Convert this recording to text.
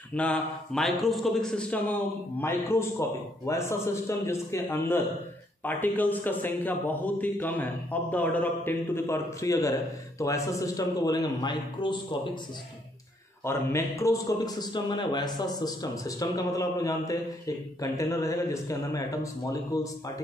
ना microscopic system, microscopic वैसा system जिसके अंदर पार्टिकल्स का संख्या बहुत ही कम है, of the order of 10 to the power 3 अगर है तो ऐसा सिस्टम को बोलेंगे माइक्रोस्कोपिक सिस्टम। और मैक्रोस्कोपिक सिस्टम माने वैसा सिस्टम, सिस्टम का मतलब आप लोग जानते हैं एक कंटेनर रहेगा जिसके अंदर में एटम्स, मॉलिक्यूल्स,